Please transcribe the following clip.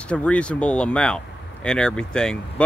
A reasonable amount and everything.